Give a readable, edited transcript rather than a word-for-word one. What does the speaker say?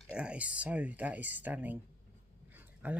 That is stunning. I